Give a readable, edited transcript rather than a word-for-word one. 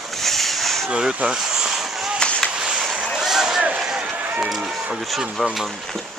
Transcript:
Går ut her. Til Augustin vel, men.